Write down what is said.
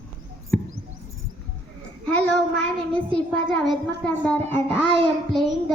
Hello, my name is Sifa Javed Makandar and I am playing the